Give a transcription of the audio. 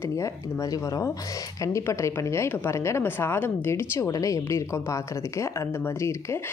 தனியாக இந்த மாதிரி வரும். கண்டிப்பாக ட்ரை பண்ணுங்கள். இப்போ பாருங்கள், நம்ம சாதம் வெடித்த உடனே எப்படி இருக்கும் பார்க்குறதுக்கு அந்த மாதிரி இருக்குது.